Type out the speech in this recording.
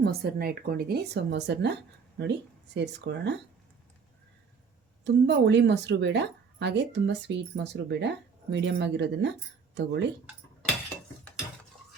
ಮೊಸರನ್ನ ಇಟ್ಕೊಂಡಿದ್ದೀನಿ. ಸೊ ಮೊಸರನ್ನ ನೋಡಿ ಸೇರಿಸ್ಕೊಳ್ಳೋಣ. ತುಂಬ ಹುಳಿ ಮೊಸರು ಬೇಡ, ಹಾಗೆ ತುಂಬ ಸ್ವೀಟ್ ಮೊಸರು ಬೇಡ, ಮೀಡಿಯಮ್ ಆಗಿರೋದನ್ನು ತಗೊಳ್ಳಿ.